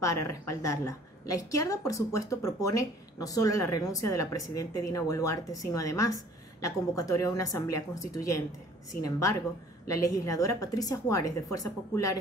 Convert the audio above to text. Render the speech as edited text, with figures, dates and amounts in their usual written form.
Para respaldarla. La izquierda, por supuesto, propone no solo la renuncia de la presidenta Dina Boluarte, sino además la convocatoria de una asamblea constituyente. Sin embargo, la legisladora Patricia Juárez, de Fuerza Popular,